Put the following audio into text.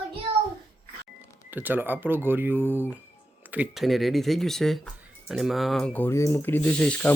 તો ચાલો, આપણું ઘોડિયું ફિટ થઈને રેડી થઈ ગયું છે અને એમાં ઘોડિયું મૂકી દીધું છે હિસકા.